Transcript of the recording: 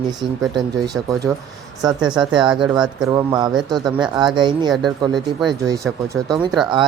સિંગ pattern જોઈ શકો છો. સાથે સાથે આગળ વાત કરવામાં આવે તો તમે આ ગાયની અડર ક્વોલિટી પણ જોઈ શકો છો. તો મિત્રો, આ